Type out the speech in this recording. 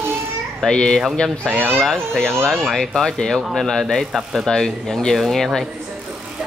Tại vì không dám xài giận lớn, thì giận lớn ngoại khó chịu nên là để tập từ từ, giận vừa nghe thôi.